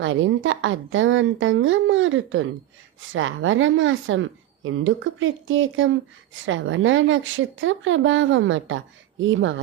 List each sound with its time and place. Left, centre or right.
0.0 s a woman's voice: right